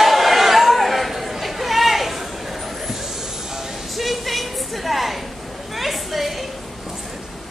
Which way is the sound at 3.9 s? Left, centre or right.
Centre.